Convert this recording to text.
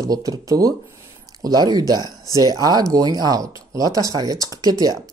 Bo'lib turibdi bu. Ular uyda. They are going out. Ular tashqariga chiqib ketyapti.